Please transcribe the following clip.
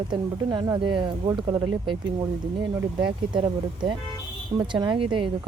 ಅಂದ್ಬಿಟ್ಟು ನಾನು ಅದೇ ಗೋಲ್ಡ್ ಕಲರಲ್ಲಿ ಪೈಪಿಂಗ್ ಹೊಡೆದಿದ್ದೀನಿ. ನೋಡಿ, ಬ್ಯಾಕ್ ಈ ಥರ ಬರುತ್ತೆ. ತುಂಬ ಚೆನ್ನಾಗಿದೆ ಇದು.